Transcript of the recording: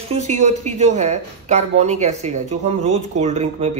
H2CO3 जो है carbonic acid है, जो हम रोज कोल्ड ड्रिंक में।